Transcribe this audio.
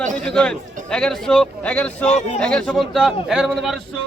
1100, 1100, 1150, 1150, 1200।